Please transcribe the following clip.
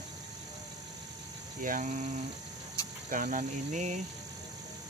Yang kanan ini.